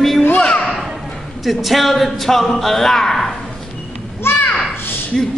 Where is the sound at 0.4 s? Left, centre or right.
Left.